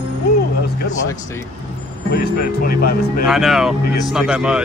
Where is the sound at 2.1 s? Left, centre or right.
Left.